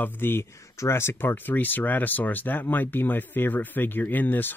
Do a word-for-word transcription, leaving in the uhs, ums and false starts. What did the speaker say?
Of the Jurassic Park three Ceratosaurus. That might be my favorite figure in this.